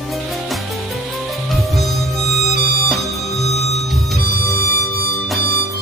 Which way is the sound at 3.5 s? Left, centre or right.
Centre.